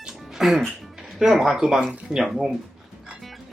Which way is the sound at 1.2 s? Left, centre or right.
Centre.